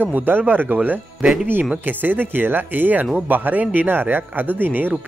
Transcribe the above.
මුදල් වර්ගවල වැඩිවීම කෙසේද කියලා. ඒ අනුව බහරේන් ඩිනාරයක් අද දිනේ.